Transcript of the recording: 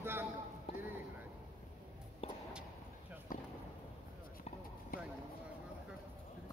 Танго, переиграй. Саня, ну надо как.